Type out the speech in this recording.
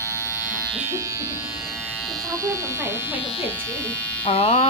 ถ้าเพื่อนสงสัยว่าทำไมต้องเปลี่ยนชื่อ อ๋อ